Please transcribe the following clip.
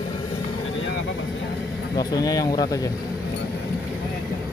Jadinya apa baksonya? Baksonya yang urat aja.